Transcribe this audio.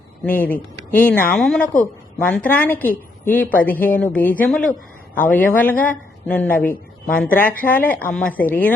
నీది. ఈ నామమునకు మంత్రానికి ఈ 15 బీజములు అవయవాలుగా నున్నవి. మంత్రాక్షాలే అమ్మ శరీరం.